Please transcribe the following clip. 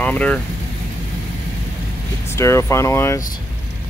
Get the stereo finalized.